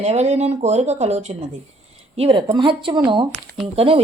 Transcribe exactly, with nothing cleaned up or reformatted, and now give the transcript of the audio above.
వినవలెనని కోరిక కలుగుచున్నది. ఈ వ్రతమహత్యమును ఇంకనూ.